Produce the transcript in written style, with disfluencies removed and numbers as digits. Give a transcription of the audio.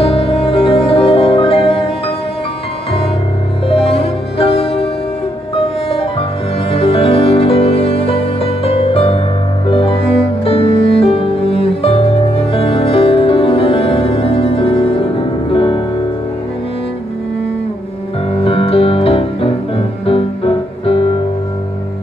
(no speech)